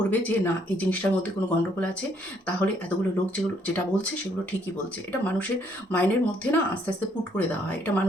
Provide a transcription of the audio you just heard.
করবে যে না, এই জিনিসটার মধ্যে কোনো গণ্ডগোল আছে, তাহলে এতগুলো লোক যেটা বলছে সেগুলো ঠিকই বলছে। এটা মানুষের মাইন্ডের মধ্যে না আস্তে আস্তে পুট করে দেওয়া হয়। এটা মানুষ।